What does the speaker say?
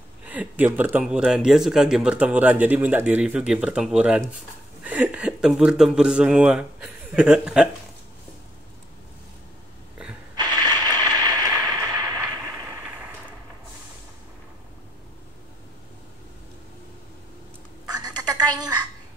Game pertempuran, dia suka game pertempuran, jadi minta di review game pertempuran. Tempur-tempur semua. この戦いには。